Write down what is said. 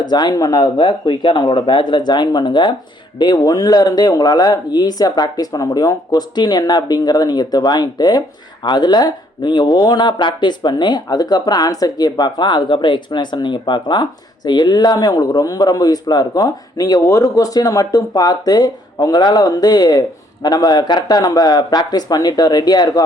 Join பண்ணாதவங்க குயிக்காக நம்மளோட பேட்சில் ஜாயின் பண்ணுங்கள். டே 1லேருந்தே உங்களால் ஈஸியாக ப்ராக்டிஸ் பண்ண முடியும். கொஸ்டின் என்ன அப்படிங்கிறத நீங்கள் வாங்கிட்டு அதில் நீங்கள் ஓனாக ப்ராக்டிஸ் பண்ணி அதுக்கப்புறம் ஆன்சர் கீயை பார்க்கலாம், அதுக்கப்புறம் எக்ஸ்ப்ளனேஷன் நீங்கள் பார்க்கலாம். ஸோ எல்லாமே உங்களுக்கு ரொம்ப ரொம்ப யூஸ்ஃபுல்லாக இருக்கும். நீங்கள் ஒரு கொஸ்டினை மட்டும் பார்த்து உங்களால் வந்து நம்ம கரெக்டாக நம்ம ப்ராக்டிஸ் பண்ணிட்டோம், ரெடியாக இருக்கோம்.